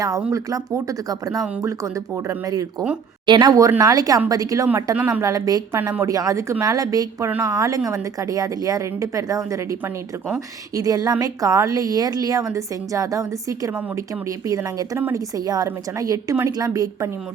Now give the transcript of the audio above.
அவங்களுக்குலாம் போட்டதுக்கப்புறம் தான் உங்களுக்கு வந்து போடுற மாதிரி இருக்கும். ஏன்னா ஒரு நாளைக்கு 50 கிலோ மட்டும்தான் நம்மளால் பேக் பண்ண முடியும். அதுக்கு மேலே பேக் பண்ணணும்னா ஆளுங்க வந்து கிடையாது இல்லையா? 2 பேர் தான் வந்து ரெடி பண்ணிகிட்ருக்கோம். இது எல்லாமே காலைல ஏர்லியாக வந்து செஞ்சால் தான் வந்து சீக்கிரமாக முடிக்க முடியும். இப்போ இதை நாங்கள் எத்தனை மணிக்கு செய்ய ஆரம்பித்தோன்னா 8 மணிக்கெலாம் பேக் பண்ணி.